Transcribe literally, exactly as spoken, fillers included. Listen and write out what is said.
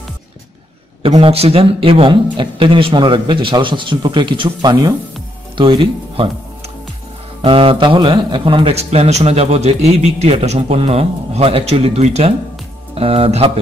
এবং অক্সিজেন। এবং একটা জিনিস মনে রাখবে যে সালোক সংশ্লেষণ প্রক্রিয়ায় কিছু পানীয় তৈরি হয়। তাহলে এখন আমরা এক্সপ্লেনেশনে যাব যে এই বিক্রিয়াটা সম্পন্ন হয় অ্যাকচুয়ালি দুইটা ধাপে।